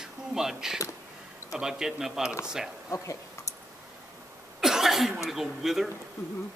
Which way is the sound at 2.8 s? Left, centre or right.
Left.